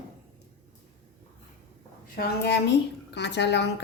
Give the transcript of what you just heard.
সঙ্গে আমি কাঁচা লঙ্কা।